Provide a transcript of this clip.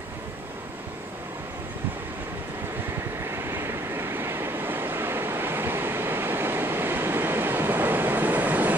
(no speech)